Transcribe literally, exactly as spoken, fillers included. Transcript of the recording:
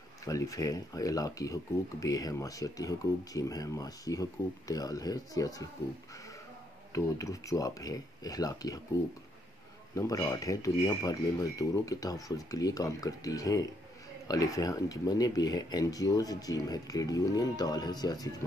अलिफ है अखलाकी हकूक़, बे है माशरती हकूक़, जीम है माशी हकूक़, दाल है सियासी हकूक़। तो दुरुस्त जवाब है अखलाकी हकूक़। नंबर आठ है, दुनिया भर में मज़दूरों के तहफ़्फ़ुज़ के लिए काम करती हैं। अलिफ है अंजुमन, बे है एन जी ओज़, जीम है ट्रेड यूनियन, दाल है सियासी।